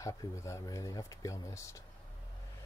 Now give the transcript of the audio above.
Happy with that, really, I have to be honest.